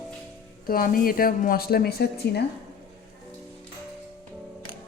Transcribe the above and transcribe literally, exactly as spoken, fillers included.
তো আমি এটা মশলা মেশাচ্ছি না।